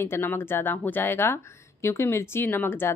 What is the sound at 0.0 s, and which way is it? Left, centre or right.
A woman's voice, left.